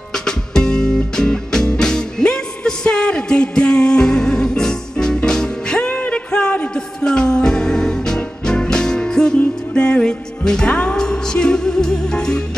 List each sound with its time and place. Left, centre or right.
0.1 s music: centre
5.8 s music: left